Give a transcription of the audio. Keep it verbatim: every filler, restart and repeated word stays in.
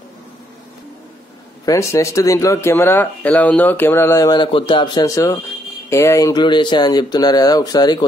Friends, next దీంట్లో camera ఎలా ఉందో, కెమెరాలో ఏమైనా కొత్త options AI include చేసా అని చెప్తున్నారు కదా, ఒకసారి.